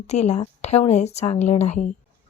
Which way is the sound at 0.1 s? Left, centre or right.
Left.